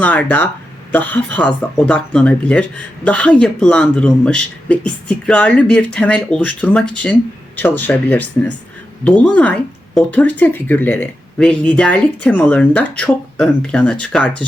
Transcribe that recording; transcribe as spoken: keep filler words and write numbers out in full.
Daha fazla odaklanabilir, daha yapılandırılmış ve istikrarlı bir temel oluşturmak için çalışabilirsiniz. Dolunay otorite figürleri ve liderlik temalarında çok ön plana çıkartacak.